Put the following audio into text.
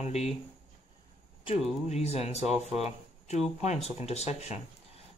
Only two reasons of 2 points of intersection.